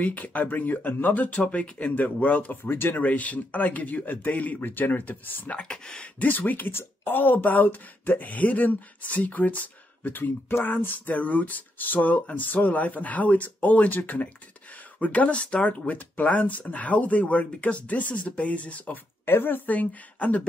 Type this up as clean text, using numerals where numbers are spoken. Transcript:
Week I bring you another topic in the world of regeneration and I give you a daily regenerative snack. This week it's all about the hidden secrets between plants, their roots, soil and soil life and how it's all interconnected. We're gonna start with plants and how they work because this is the basis of everything and the